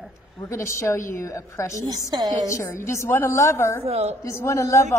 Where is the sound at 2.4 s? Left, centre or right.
Left.